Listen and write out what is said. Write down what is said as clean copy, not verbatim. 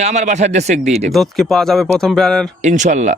আমার বাসায় দিয়ে চেক দিয়ে দেবে। দুধ কি পাওয়া যাবে প্রথম বিয়ানের? ইনশাল্লাহ।